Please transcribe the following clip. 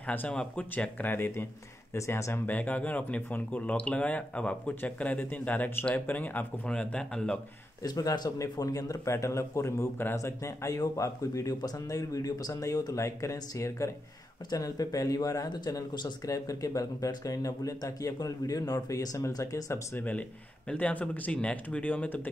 यहाँ से हम आपको चेक करा देते हैं। जैसे यहाँ से हम बैक आ गए और अपने फ़ोन को लॉक लगाया, अब आपको चेक करा देते हैं। डायरेक्ट स्वाइप करेंगे, आपको फ़ोन हो जाता है अनलॉक। तो इस प्रकार से अपने फ़ोन के अंदर पैटर्न लॉक को रिमूव करा सकते हैं। I hope आपको वीडियो पसंद आई। वीडियो पसंद आई हो तो लाइक करें, शेयर करें और चैनल पे पहली बार आए तो चैनल को सब्सक्राइब करके bell icon press करना ना भूलें ताकि आपको वीडियो नोटिफिकेशन मिल सके सबसे पहले। मिलते हैं आप सब किसी नेक्स्ट वीडियो में, तब तक।